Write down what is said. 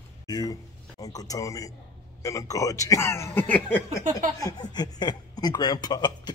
You, Uncle Tony, and Uncle Hutchie. Grandpa.